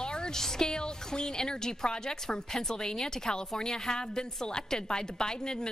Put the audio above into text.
Large-scale clean energy projects from Pennsylvania to California have been selected by the Biden administration.